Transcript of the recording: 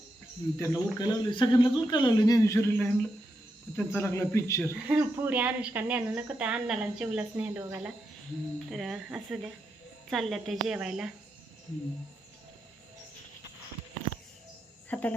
त्यांना उरकायला लावले, सगळ्यांनाच उरकायला लावले, ज्ञानेश्वरीला ह्यांना. पण त्यांचा लागला पिक्चर. पुरी अनुष्का ज्ञान नको, त्या अण्णाला आणि चिवलाच नाही दोघाला. तर असू द्या, चालल्या ते जेवायला. हाताला.